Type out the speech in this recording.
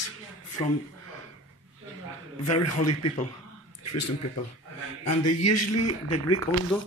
From very holy people, Christian people. And they usually, the Greek Orthodox.